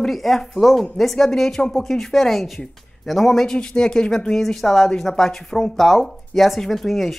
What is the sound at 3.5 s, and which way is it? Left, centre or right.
Speech, centre.